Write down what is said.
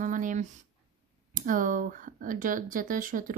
মানে অজাতশত্রু।